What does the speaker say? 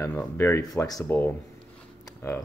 And very flexible.